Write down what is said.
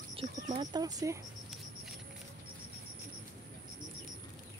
Cukup matang sih.